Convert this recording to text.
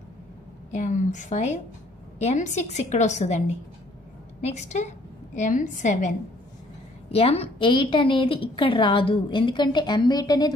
M5, M6 ఇక్కడ వస్తుందండి. Next M7, M8 అనేది ఇక్కడ రాదు, ఎందుకంటే M8 అనేది.